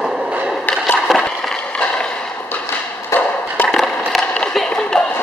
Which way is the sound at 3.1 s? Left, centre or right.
Left.